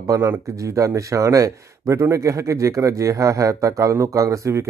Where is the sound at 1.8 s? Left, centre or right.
Right.